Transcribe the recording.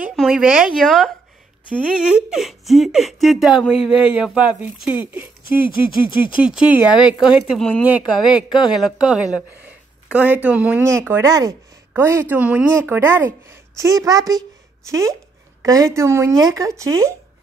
Muy bello. Sí, sí, tú estás muy bello, papi. Sí, sí, sí, sí, sí, sí, sí. A ver, coge tu muñeco, a ver, cógelo, cógelo. Coge tu muñeco, dale. Coge tu muñeco, dale. Sí, papi, sí. Coge tu muñeco, sí.